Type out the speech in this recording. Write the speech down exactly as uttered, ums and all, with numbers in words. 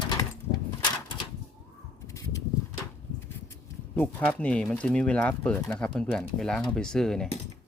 ลูกพับนี่มันจะมีเวลาเปิดนะครับเพื่อนๆ เวลาเราไปซื้อเนี่ย